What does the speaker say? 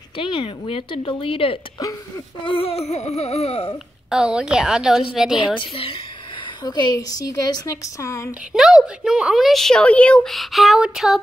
Dang it, we have to delete it. Oh, look at all those videos. Okay, see you guys next time. No, I want to show you how to.